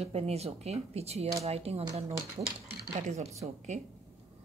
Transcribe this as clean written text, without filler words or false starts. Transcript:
Pen is okay, which you are writing on the notebook, that is also okay.